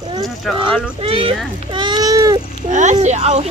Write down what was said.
Rồi lúc gì á.